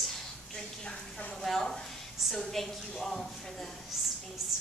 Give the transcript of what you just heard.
Drinking from the well. So thank you all for the space.